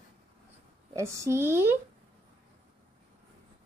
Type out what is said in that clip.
Yashi.